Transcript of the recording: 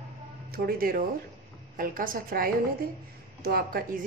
थोड़ी देर और हल्का सा फ्राई होने दें तो आपका इजी।